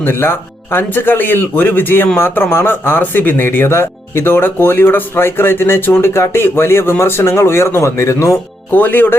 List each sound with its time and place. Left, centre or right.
0.0 s speech: left
8.7 s speech: left